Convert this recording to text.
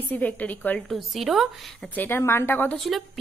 Vector equal to 0। আচ্ছা, এটার মানটা কত ছিল?